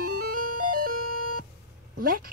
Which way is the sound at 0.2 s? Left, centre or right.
Right.